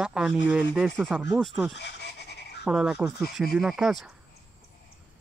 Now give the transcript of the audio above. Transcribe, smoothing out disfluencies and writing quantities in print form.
A nivel de estos arbustos para la construcción de una casa.